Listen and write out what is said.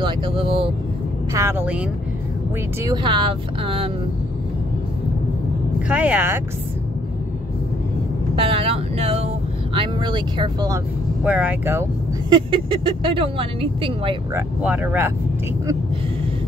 Like a little paddling. We do have kayaks, but I don't know. I'm really careful of where I go. I don't want anything white water rafting.